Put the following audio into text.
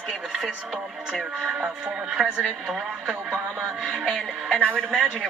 Gave a fist bump to former President Barack Obama, and I would imagine.